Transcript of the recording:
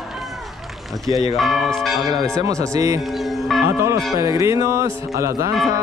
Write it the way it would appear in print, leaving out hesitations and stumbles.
Aquí ya llegamos. Agradecemos así a todos los peregrinos, a las danzas.